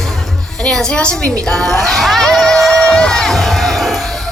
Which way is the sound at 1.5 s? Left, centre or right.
Centre.